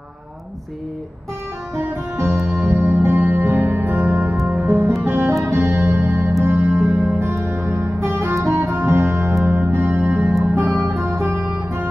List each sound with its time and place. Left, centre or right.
1.8 s music: right
7.6 s music: right